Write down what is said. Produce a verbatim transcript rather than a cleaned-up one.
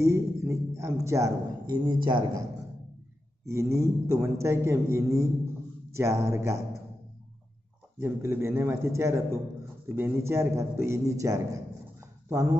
અને આમ ચાર હોય, એની ચાર ઘાત. એની તો વંચાય કેમ? એની ચાર ઘાત. જેમ પેલે બેને માથે ચાર હતો તો બેની ચાર ઘાત, તો એની ચાર ઘાત. તો આનું.